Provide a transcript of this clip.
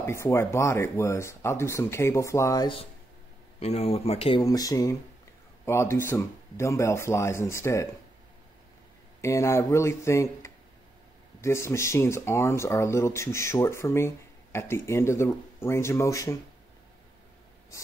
Before I bought it was, I'll do some cable flies, you know, with my cable machine, or I'll do some dumbbell flies instead. And I really think this machine's arms are a little too short for me at the end of the range of motion.